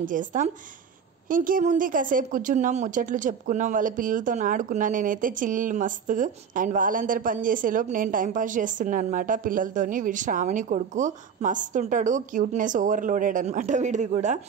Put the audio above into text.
చేస్తాం. ఇంకేముంది, కాసేపు కూర్చున్నాం, ముచ్చట్లు చెప్పుకున్నాం, వాళ్ళ పిల్లలతో ఆడుకున్నా. నేనైతే చిల్లు మస్తు. అండ్ వాళ్ళందరూ పని చేసేలోపు నేను టైంపాస్ చేస్తున్నాను అనమాట పిల్లలతోని. వీడు శ్రావణి కొడుకు మస్తు ఉంటాడు, క్యూట్నెస్ ఓవర్లోడెడ్ అనమాట వీడిది కూడా.